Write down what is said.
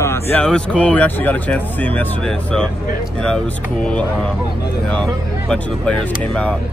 Yeah, it was cool. We actually got a chance to see him yesterday, so it was cool. A bunch of the players came out.